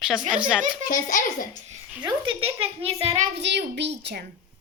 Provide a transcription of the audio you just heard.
Przez RZ. Przez RZ. Żółty typek mnie zaraził biciem.